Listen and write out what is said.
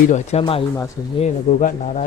ပြီးတော့ကျန်းမာရေးမှာဆိုရင်ငကိုကနာရ